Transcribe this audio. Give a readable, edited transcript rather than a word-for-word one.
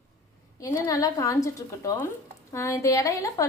எண்ணெய் நல்லா காஞ்சிட்ருக்கட்டும். இந்த இடையில.